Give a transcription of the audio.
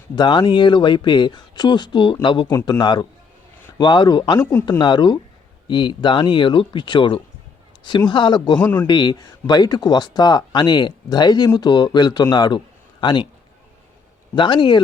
దానియేలు వైపే చూస్తూ నవ్వుకుంటున్నారు. వారు అనుకుంటున్నారు, ఈ దానియేలు పిచ్చోడు, సింహాల గుహ నుండి బయటకు వస్తా అనే ధైర్యముతో వెళ్తున్నాడు అని. దానియేలు.